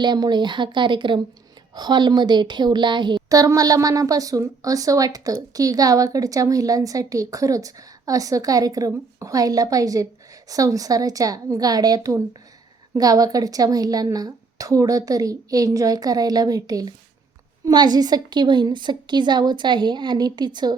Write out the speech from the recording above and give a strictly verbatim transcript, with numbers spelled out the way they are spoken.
त्यामुळे हा कार्यक्रम हॉलमध्ये ठेवला आहे. तर मला मनापासून असं वाटतं की गावाकडच्या महिलांसाठी खरंच असं कार्यक्रम व्हायला पाहिजेत. संसाराच्या गाड्यातून गावाकडच्या महिलांना थोडं तरी एन्जॉय करायला भेटेल. माझी सख्खी बहीण सख्खी जावच आहे आणि तिचं.